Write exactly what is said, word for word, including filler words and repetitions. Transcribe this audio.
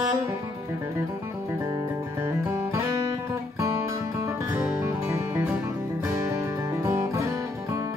(no speech)